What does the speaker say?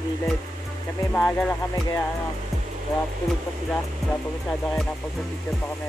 Gilid. Kami maaga lang kami kaya ano, wala, tulog pa sila. Wala pa masyado kaya napagpa-picture pa kami.